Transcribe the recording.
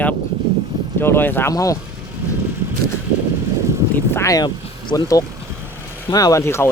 ครับ เจ้า103เฮา ติดใต้ครับฝนตก มาวันที่เขา